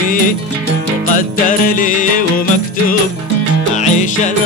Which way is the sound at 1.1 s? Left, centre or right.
Left.